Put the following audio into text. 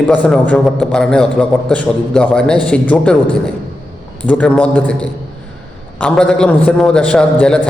নির্বাচনে অংশগ্রহণ করতে পারে নাই অথবা করতে সুযোগ দেওয়া হয় নাই সেই জোটের অধীনে, জোটের মধ্যে থেকে। আমরা দেখলাম হুসেইন মোহাম্মদ এরশাদ জেলে।